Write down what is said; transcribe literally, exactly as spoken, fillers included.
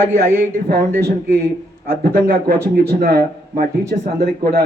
అలాగే ఐఐటి ఫౌండేషన్కి అద్భుతంగా కోచింగ్ ఇచ్చిన మా టీచర్స్ అందరికి కూడా.